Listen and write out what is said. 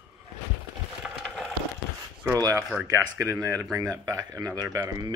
Got to allow for a gasket in there to bring that back another about a